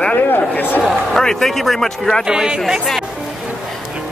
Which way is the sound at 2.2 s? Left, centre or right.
Centre.